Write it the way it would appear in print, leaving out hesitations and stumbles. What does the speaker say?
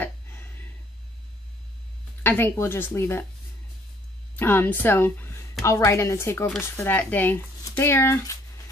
I think we'll just leave it. So I'll write in the takeovers for that day there.